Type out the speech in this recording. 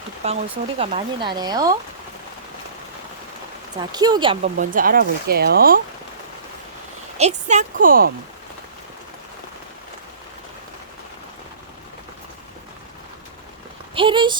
빗방울 소리가 많이 나네요. 자, 키우기 한번 먼저 알아볼게요. 엑사콤.